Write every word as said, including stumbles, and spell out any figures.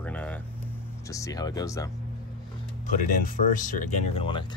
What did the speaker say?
We're gonna just see how it goes though. Put it in first. Again, you're gonna wanna